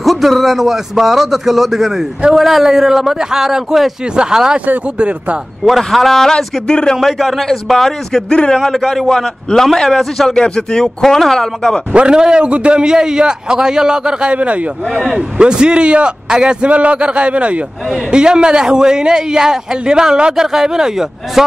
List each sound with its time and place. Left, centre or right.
0.0 s a man's voice: centre; by 5.4 s right
5.7 s speech: centre
6.7 s a man's voice: centre
7.0 s speech: centre
8.3 s speech: centre
8.6 s speech: centre
11.9 s a man's voice: centre